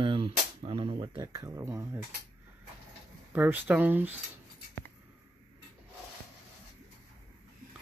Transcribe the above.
And I don't know what that color one is. Birthstones.